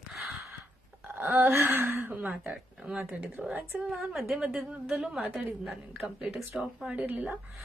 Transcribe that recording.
ಮಾತಾಡಿದ್ರು. ಆ್ಯಕ್ಚುಲಿ ನಾನು ಮಧ್ಯೆ ಮಧ್ಯದಲ್ಲೂ ಮಾತಾಡಿದ್ದು, ನಾನು ಕಂಪ್ಲೀಟಾಗಿ ಸ್ಟಾಪ್ ಮಾಡಿರಲಿಲ್ಲ.